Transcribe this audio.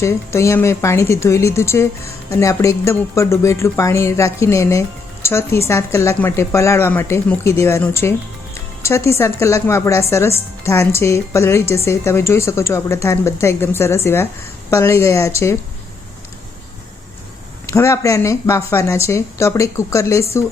તો અહીંયા મેં પાણીથી ધોઈ લીધું છે અને આપણે એકદમ ઉપર ડૂબે એટલું પાણી રાખીને એને 6થી 7 કલાક માટે પલાળવા માટે મૂકી દેવાનું છે. 6થી 7 કલાકમાં આપણા સરસ ધાન છે પલળી જશે. તમે જોઈ શકો છો, આપણા ધાન બધા એકદમ સરસ એવા પલળી ગયા છે. હવે આપણે આને બાફવાના છે. તો આપણે એક કુકર લઈશું.